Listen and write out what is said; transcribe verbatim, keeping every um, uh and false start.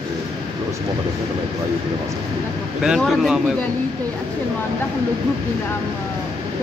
Loolu su ma ko defee, damay trahir vraiment. Beneen tournoi mooy Kigali tey actuellement, ndax le groupe bi nga am.